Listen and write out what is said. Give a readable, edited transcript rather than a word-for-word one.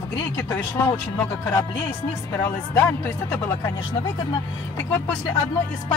В греки, то есть шло очень много кораблей, с них собиралась дань, то есть это было, конечно, выгодно. Так вот, после одной из